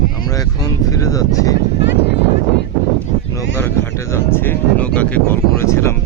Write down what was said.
আমরা এখন ফিরে যাচ্ছি, নৌকার ঘাটে যাচ্ছি। নৌকাকে কল করেছিলাম।